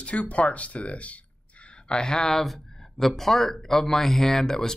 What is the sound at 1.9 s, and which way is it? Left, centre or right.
Speech, centre.